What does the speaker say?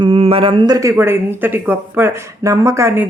మనందరికీ కూడా ఇంతటి గొప్ప నమ్మకాన్ని.